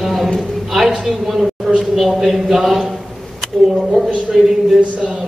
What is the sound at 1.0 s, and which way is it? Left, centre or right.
A woman's voice, centre.